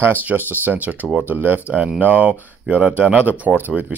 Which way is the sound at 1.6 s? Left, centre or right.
Right.